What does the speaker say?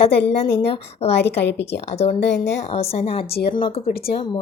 അതെല്ലാം നിന്നെ വാരി കഴിപ്പിക്കും. അതുകൊണ്ട് തന്നെ അവസാനം അജീർണമൊക്കെ പിടിച്ച്.